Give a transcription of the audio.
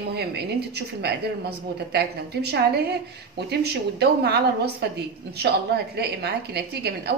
المهم ان انت تشوفي المقادير المظبوطه بتاعتنا وتمشي عليها وتمشي وتداومي على الوصفة دي، ان شاء الله هتلاقي معاكي نتيجة من أول.